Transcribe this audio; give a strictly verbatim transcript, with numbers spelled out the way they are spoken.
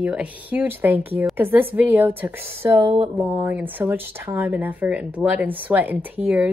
You a huge thank you, because this video took so long and so much time and effort and blood and sweat and tears.